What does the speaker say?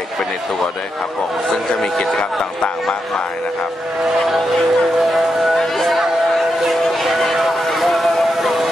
ไปในตัวด้วยครับผมซึ่งจะมีกิจกรรมต่างๆมากมายนะครับ